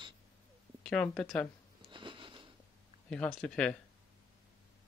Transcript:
Come on, bedtime. You can't sleep here.